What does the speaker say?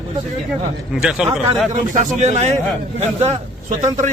हा कार्यक्रम शासकीय नाही, यांचा स्वतंत्र.